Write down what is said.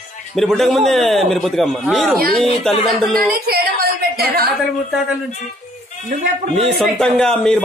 మీరు పుట్టక ముందే మీరు బతుకమ్మ, మీరు మీ తల్లిదండ్రులు చేయడం మొదలు పెట్టారా? తాతలు ముత్తాతల నుంచి. నువ్వెప్పుడు మీ సొంతంగా మీరు.